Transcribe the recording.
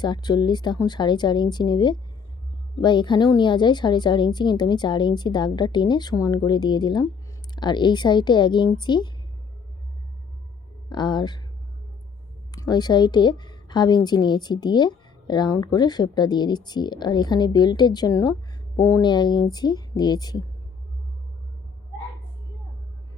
48, তখন 4.5 ইঞ্চি নেবে, বা এখানেও নেওয়া যায় 4.5 ইঞ্চি, কিন্তু আমি 4 ইঞ্চি দাগটা টেনে সমান করে দিয়ে দিলাম। আর এই সাইডে 1 ইঞ্চি আর ওই সাইডে হাফ ইঞ্চি নিয়েছি, দিয়ে রাউন্ড করে শেপটা দিয়ে দিচ্ছি। আর এখানে বেল্টের জন্য 0.75 ইঞ্চি দিয়েছি।